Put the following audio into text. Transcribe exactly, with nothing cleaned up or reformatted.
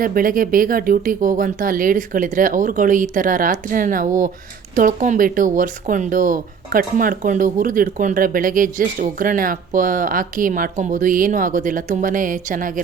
ಬೆಳಗ್ಗೆ ಬೇಗ ಡ್ಯೂಟಿಗೆ ಹೋಗುವಂಥ ಲೇಡೀಸ್ಗಳಿದ್ರೆ ಅವ್ರುಗಳು ಈ ಥರ ರಾತ್ರಿನೇ ನಾವು ತೊಳ್ಕೊಂಬಿಟ್ಟು ಒರೆಸ್ಕೊಂಡು ಕಟ್ ಮಾಡಿಕೊಂಡು ಹುರಿದು ಇಟ್ಕೊಂಡ್ರೆ ಬೆಳಗ್ಗೆ ಜಸ್ಟ್ ಒಗ್ಗರಣೆ ಹಾಕೋ ಹಾಕಿ ಮಾಡ್ಕೊಬೋದು, ಏನೂ ಆಗೋದಿಲ್ಲ, ತುಂಬಾ ಚೆನ್ನಾಗಿ.